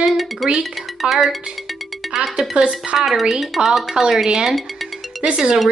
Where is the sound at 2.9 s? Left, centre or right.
Centre.